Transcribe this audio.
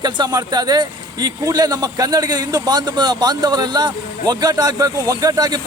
ಕೆಲಸ ಮಾಡ್ತಾ ಇದೆ. ಈ ಕೂಡಲೇ ನಮ್ಮ ಕನ್ನಡಿಗ ಹಿಂದೂ ಬಾಂಧವರೆಲ್ಲ ಒಗ್ಗಟ್ಟಾಗಬೇಕು. ಒಗ್ಗಟ್ಟಾಗಿ.